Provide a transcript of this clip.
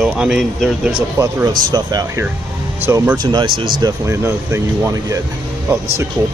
I mean, there's a plethora of stuff out here. So merchandise is definitely another thing you want to get. Oh, this is a cool